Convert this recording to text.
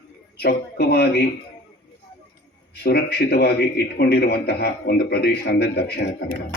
ಚೊಕ್ಕವಾಗಿ ಸುರಕ್ಷಿತವಾಗಿ ಇಟ್ಕೊಂಡಿರುವಂತಹ ಒಂದು ಪ್ರದೇಶ ಅಂದರೆ ದಕ್ಷಿಣ ಕನ್ನಡ.